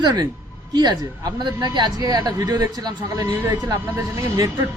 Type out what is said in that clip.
তো নেই, কি আছে আপনাদের? নাকি আজকে একটা ভিডিও দেখছিলাম সকালে, নিউজে দেখছিলাম আপনাদের সেখানে মেট্রো।